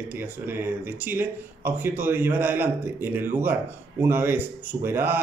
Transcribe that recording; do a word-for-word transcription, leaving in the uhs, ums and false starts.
Investigaciones de Chile, a objeto de llevar adelante en el lugar, una vez superada.